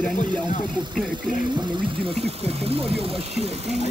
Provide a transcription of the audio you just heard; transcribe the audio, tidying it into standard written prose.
Ndiya umpeko peke. Original system ngoli owashake.